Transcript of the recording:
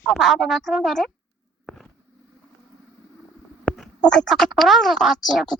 가야 되나, 상대를? 이렇게 자꾸 돌아오는 것 같지, 여기.